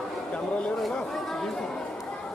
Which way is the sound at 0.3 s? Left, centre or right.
Centre.